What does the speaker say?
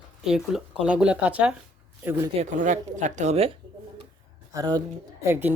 এগুলো কলাগুলো কাঁচা, এগুলোকে এখনও রাখতে হবে আরও একদিন।